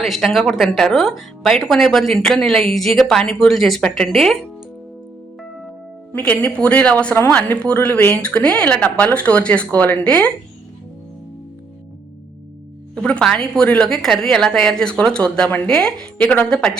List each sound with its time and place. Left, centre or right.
0.0 s speech: centre
6.1 s speech: centre
13.0 s speech: centre